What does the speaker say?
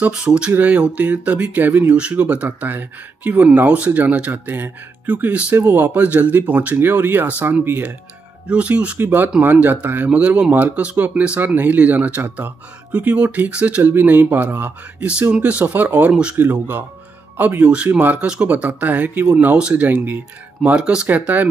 सब सोच ही रहे होते हैं तभी केविन योशी को बताता है कि वो नाव से जाना चाहते हैं क्योंकि इससे वो वापस जल्दी पहुंचेंगे और ये आसान भी है। योशी उसकी बात मान जाता है, मगर वो मार्कस को अपने साथ नहीं ले जाना चाहता क्योंकि वो ठीक से चल भी नहीं पा रहा, इससे उनके सफ़र और मुश्किल होगा। अब योशी मार्कस को बताता है कि वो नाव से जाएंगे। मार्कस कहता है।